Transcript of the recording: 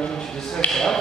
Introduce yourself.